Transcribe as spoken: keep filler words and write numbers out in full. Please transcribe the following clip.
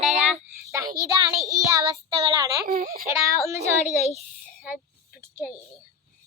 ദാ ഇതാണ് ഈ അവസ്ഥകളാണ്. എടാ, ഒന്ന് ചാടി ഗൈസ്, അത് പിടിക്കാൻ.